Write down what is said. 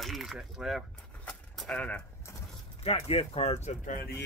Use that. Well, I don't know. Got gift cards I'm trying to use.